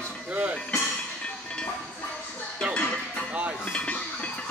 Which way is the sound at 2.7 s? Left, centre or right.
Centre.